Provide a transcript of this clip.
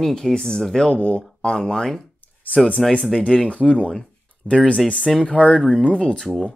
Many cases available online, so it's nice that they did include one. There is a SIM card removal tool.